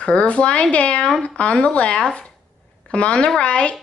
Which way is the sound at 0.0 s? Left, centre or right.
Left.